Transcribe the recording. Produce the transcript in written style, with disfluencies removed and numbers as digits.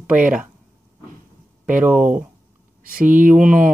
Supera, pero sí uno.